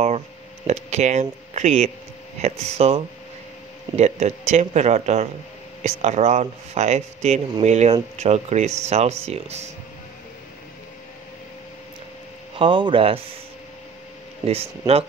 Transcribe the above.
That can create heat so that the temperature is around 15 million degrees Celsius. How does this